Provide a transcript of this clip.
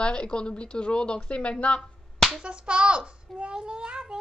Et qu'on oublie toujours. Donc c'est maintenant que ça se passe!